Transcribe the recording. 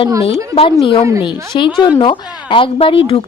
নেই বা নিয়ম নেই, সেই জন্য একবারই ঢুকতে।